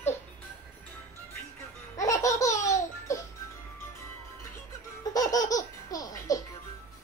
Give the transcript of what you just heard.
(no speech)